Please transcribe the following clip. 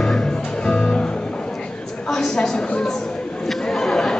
Oh, ze zijn zo goed.